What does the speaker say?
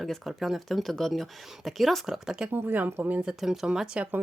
Drogie Skorpiony, w tym tygodniu taki rozkrok, tak jak mówiłam, pomiędzy tym, co macie, a pomiędzy